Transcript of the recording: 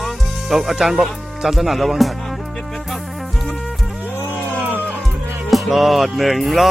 เราอาจารย์บอกอาจารย์สนั่นระวังหัก รอดหนึ่งรอ